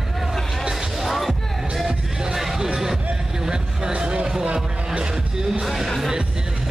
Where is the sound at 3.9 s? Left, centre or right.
Right.